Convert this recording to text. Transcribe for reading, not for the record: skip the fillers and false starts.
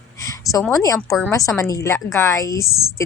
So mao ni ang porma sa Manila, guys.